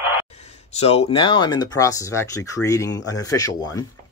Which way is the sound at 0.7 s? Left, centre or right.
Centre.